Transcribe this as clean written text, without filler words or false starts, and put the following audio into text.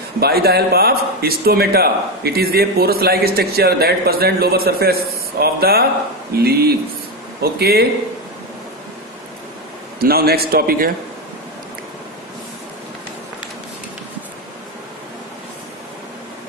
By the help of stomata. It is a porous like structure that present lower surface of the leaves. Okay, now next topic है।